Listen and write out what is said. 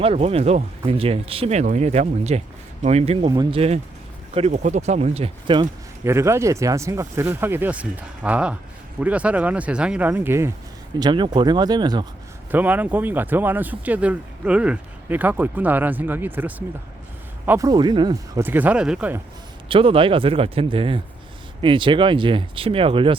영화를 보면서 이제 치매 노인에 대한 문제, 노인 빈곤 문제, 그리고 고독사 문제 등 여러 가지에 대한 생각들을 하게 되었습니다. 아, 우리가 살아가는 세상이라는 게 점점 고령화되면서 더 많은 고민과 더 많은 숙제들을 갖고 있구나라는 생각이 들었습니다. 앞으로 우리는 어떻게 살아야 될까요? 저도 나이가 들어갈 텐데, 제가 이제 치매가 걸려서.